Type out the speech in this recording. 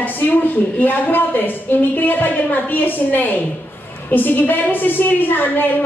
Συνταξιούχοι, οι αγρότες, οι μικροί επαγγελματίες, οι νέοι. Η συγκυβέρνηση ΣΥΡΙΖΑ-ΑΝΕΛ.